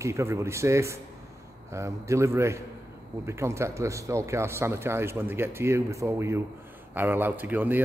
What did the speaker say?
Keep everybody safe. Delivery would be contactless, all cars sanitised when they get to you before you are allowed to go near.